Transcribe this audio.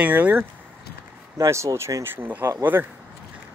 Earlier, nice little change from the hot weather.